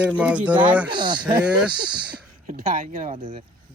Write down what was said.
মাছ ধরা শেষ। ডাইন কেন বাঁধেছে?